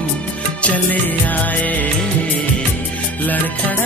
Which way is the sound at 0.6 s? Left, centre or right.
Left.